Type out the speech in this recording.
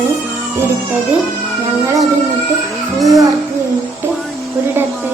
എടുത്തത്. ഞങ്ങളത് എന്നിട്ട് ഫുൾ വർക്ക് കഴിഞ്ഞിട്ട് ഒരു ഡപ്പ.